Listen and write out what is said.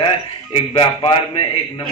एक व्यापार में एक।